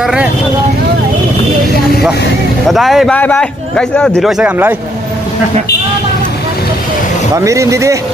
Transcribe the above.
गर्ने। ल दाइ, by by guys, ढिलो भइसक्यो हामीलाई। ल मिरिम दिदी।